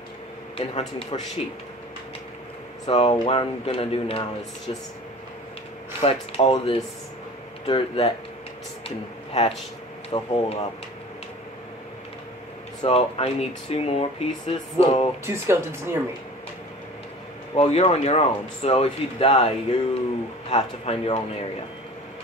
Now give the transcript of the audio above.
In hunting for sheep. So what I'm gonna do now is just collect all this dirt that can patch the hole up. So I need two more pieces, so... Whoa, two skeletons near me. Well, you're on your own, so if you die, you have to find your own area.